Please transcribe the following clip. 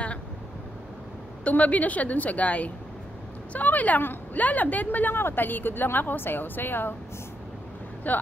Tumabi na siya dun sa guy. So, okay lang. Wala lang, dead ma lang ako. Talikod lang ako. Sayaw-sayaw. So,